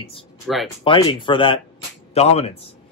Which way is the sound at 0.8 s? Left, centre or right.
Centre.